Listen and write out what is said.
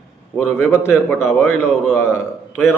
ஒரு விபத்து ஏற்பட்டாவோ இல்லை ஒரு துயரம்.